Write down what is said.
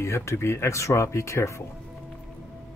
You have to be extra be careful.